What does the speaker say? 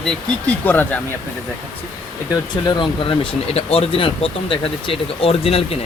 দিয়ে কি কি করা যায় আমি আপনাকে দেখাচ্ছি। এটা হচ্ছে হলো রং করার মেশিন। এটা অরিজিনাল, প্রথম দেখা দিচ্ছে এটাকে অরিজিনাল কিনা।